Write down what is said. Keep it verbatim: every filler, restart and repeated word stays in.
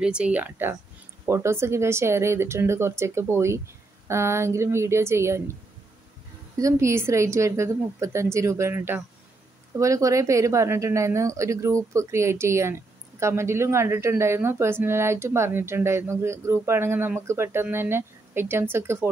ചെയ്യാം കേട്ടോ. ഫോട്ടോസൊക്കെ ഞാൻ ഷെയർ ചെയ്തിട്ടുണ്ട്, കുറച്ചൊക്കെ പോയി എങ്കിലും വീഡിയോ ചെയ്യാൻ. ഇതും പീസ് റേറ്റ് വരുന്നത് മുപ്പത്തഞ്ച് രൂപയാണ് കേട്ടോ. അതുപോലെ കുറേ പേര് പറഞ്ഞിട്ടുണ്ടായിരുന്നു ഒരു ഗ്രൂപ്പ് ക്രിയേറ്റ് ചെയ്യാൻ. കമൻറ്റിലും കണ്ടിട്ടുണ്ടായിരുന്നു, പേഴ്സണലായിട്ടും പറഞ്ഞിട്ടുണ്ടായിരുന്നു. ഗ്രൂപ്പാണെങ്കിൽ നമുക്ക് പെട്ടെന്ന് തന്നെ ഐറ്റംസൊക്കെ.